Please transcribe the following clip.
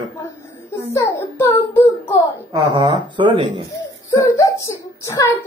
Pambıq qoy. Aha, sonra nə edir? Sonra da çıxart.